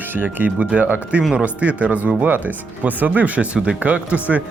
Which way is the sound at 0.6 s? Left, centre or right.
Right.